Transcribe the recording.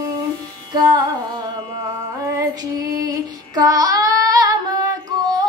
Kamakshi.